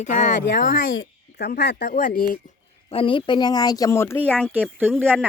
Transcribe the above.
ค่ะ เดี๋ยวให้สัมภาษณ์ตาอ้วนอีก วันนี้เป็นยังไงจะหมดหรือยังเก็บถึงเดือนไหน